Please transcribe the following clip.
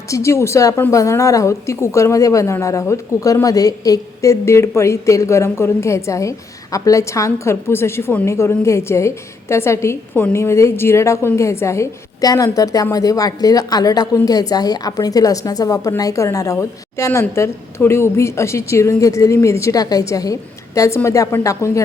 आजची जी उसळ आपण बनवणार आहोत ती कुकरमध्ये बनवणार आहोत. कुकरमध्ये 1 ते 1.5 पळी तेल गरम करून घ्यायचं आहे. आपल्याला छान खरपूस अशी फोडणी करून घ्यायची आहे. त्यासाठी फोडणीमध्ये जिरं टाकून घ्यायचं आहे. त्यानंतर त्यामध्ये वाटलेलं आलं टाकून घ्यायचं आहे. आपण इथे लसणाचा वापर नाही करणार आहोत. त्यानंतर थोडी उभी अशी चिरून घेतलेली मिरची टाकायची आहे. त्याचमध्ये आपण टाकून घेणार.